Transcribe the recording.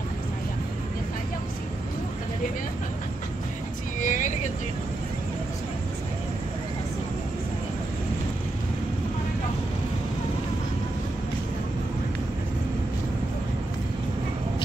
Saya ya sayang sih Bu, kata dia. Cie gitu. Sayang.